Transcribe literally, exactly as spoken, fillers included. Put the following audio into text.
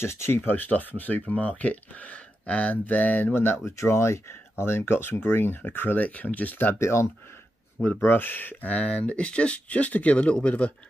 Just cheapo stuff from the supermarket. And then when that was dry, I then got some green acrylic and just dabbed it on with a brush. And it's just, just to give a little bit of a